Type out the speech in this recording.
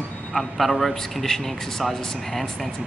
Battle ropes, conditioning exercises, some handstands and